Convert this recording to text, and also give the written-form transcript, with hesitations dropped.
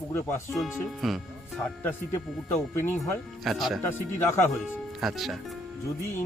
পুকুরে পাস চলছে। 60টা সিটে পুকুরটা ওপেনিং হয়। 60টা সিটই রাখা হয়েছে। আচ্ছা। যদি।